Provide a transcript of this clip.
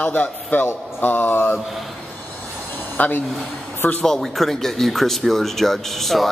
How that felt. I mean, first of all, we couldn't get you Chris Spealler's judge, so